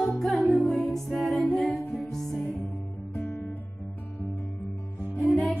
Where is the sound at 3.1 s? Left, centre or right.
Left.